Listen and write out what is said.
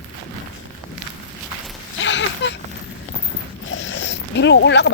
일로 올라가.